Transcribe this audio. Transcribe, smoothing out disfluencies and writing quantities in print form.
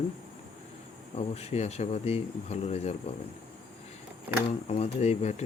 অবশ্যই আশাবাদী ভালো রেজাল্ট পাবেন। এবং আমাদের এই ব্যাটারি।